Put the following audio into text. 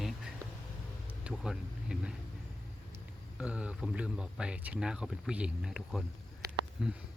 ทุกคนเห็นไหม เออ ผมลืมบอกไปชนะเขาเป็นผู้หญิงนะทุกคน